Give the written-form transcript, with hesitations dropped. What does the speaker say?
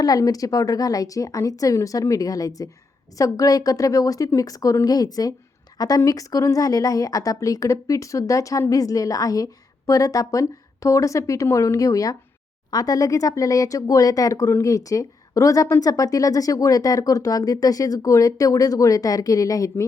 लाल मिरची पावडर घालायची आणि चवीनुसार मीठ घालायचे. सगळं एकत्र व्यवस्थित मिक्स करून घ्यायचे. आता मिक्स करून झालेलं आहे. आता आपलं इकडे पीठसुद्धा छान भिजलेलं आहे. परत आपण थोडंसं पीठ मळून घेऊया. आता लगेच आपल्याला याचे गोळे तयार करून घ्यायचे. रोज आपण चपातीला जसे गोळे तयार करतो अगदी तसेच गोळे, तेवढेच गोळे तयार केलेले आहेत मी.